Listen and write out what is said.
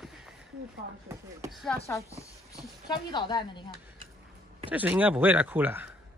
小皮捣蛋的，你看。这是应该不会来哭了。